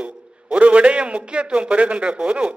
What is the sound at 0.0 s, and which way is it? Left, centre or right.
A man's voice, right.